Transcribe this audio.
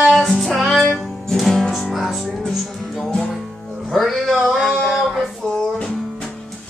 Last time. I've heard it all before.